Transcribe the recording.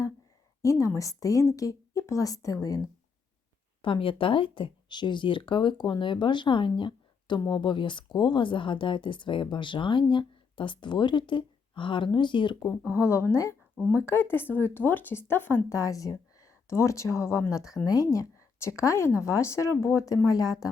І намистинки, і пластилин. Пам'ятайте, що зірка виконує бажання, тому обов'язково загадайте своє бажання та створюйте гарну зірку. Головне, вмикайте свою творчість та фантазію. Творчого вам натхнення, чекаю на ваші роботи, малята.